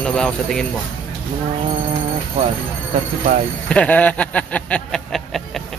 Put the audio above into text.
Na ba ako sa tingin mo? Mga 35.